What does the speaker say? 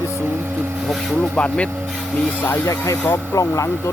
0.60 ลูกบาศก์เมตร มีสายแยกให้พร้อมกล้องหลังตัว